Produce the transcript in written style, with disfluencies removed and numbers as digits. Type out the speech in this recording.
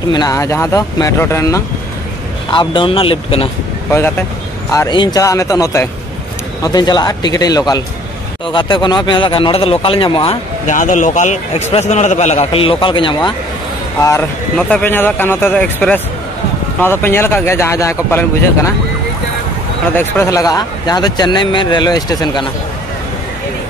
ᱢᱮᱱᱟᱜᱼᱟ, ᱡᱟᱦᱟᱸ ᱫᱚ ᱢᱮᱴᱨᱳ ᱴᱨᱮᱱ ᱨᱮᱱᱟᱜ ᱟᱯ ᱰᱟᱣᱩᱱ ᱨᱮᱱᱟᱜ ᱞᱤᱯᱷᱴ ᱠᱟᱱᱟ᱾ ᱦᱳᱭ ᱜᱟᱛᱮ, ᱟᱨ ᱤᱧ ᱪᱟᱞᱟᱜᱼᱟ ᱱᱤᱛᱚᱜ ᱱᱚᱛᱮ, ᱱᱚᱛᱮᱧ ᱪᱟᱞᱟᱜᱼᱟ, ᱴᱤᱠᱤᱴ ᱤᱧ ᱞᱳᱠᱟᱞ᱾ ᱛᱚ ᱜᱟᱛᱮ ᱠᱚ, ᱱᱚᱣᱟ ᱯᱮ ᱧᱮᱞ ᱫᱟᱲᱮᱭᱟᱜ ᱠᱟᱱᱟ, ᱱᱚᱰᱮ ᱫᱚ ᱞᱳᱠᱟᱞ ᱧᱟᱢᱚᱜᱼᱟ, ᱡᱟᱦᱟᱸ ᱫᱚ ᱞᱳᱠᱟᱞ, ᱮᱠᱥᱯᱨᱮᱥ ᱫᱚ ᱱᱚᱰᱮ ᱫᱚ ᱵᱟᱭ ᱞᱟᱜᱟᱜᱼᱟ, ᱠᱷᱟᱹᱞᱤ ᱞᱳᱠᱟᱞ ᱜᱮ ᱧᱟᱢᱚᱜᱼᱟ᱾ ᱟᱨ ᱱᱚᱛᱮ ᱯᱮ ᱧᱮᱞ ᱫᱟᱲᱮᱭᱟᱜ ᱠᱟᱱᱟ, ᱱᱚᱛᱮ ᱫᱚ ᱮᱠᱥᱯᱨᱮᱥ, ᱱᱚᱣᱟ ᱫᱚᱯᱮ ᱧᱮᱞ ᱟᱠᱟᱫ ᱜᱮᱭᱟ, ᱡᱟᱦᱟᱸᱭ ᱡᱟᱦᱟᱸᱭ ᱠᱚ ᱯᱟᱞᱮᱱ ᱵᱩᱡᱷᱟᱹᱜ ᱠᱟᱱᱟ, ᱱᱚᱰᱮ ᱫᱚ ᱮᱠᱥᱯᱨᱮᱥ ᱞᱟᱜᱟᱜᱼᱟ, ᱡᱟᱦᱟᱸ ᱫᱚ ᱪᱮᱱᱱᱟᱭ ᱢᱮᱱ ᱨᱮᱞᱣᱮ ᱥᱴᱮᱥᱚᱱ ᱠᱟᱱᱟ᱾